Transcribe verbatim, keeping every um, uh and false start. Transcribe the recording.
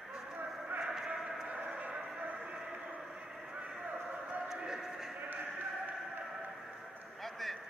Мати.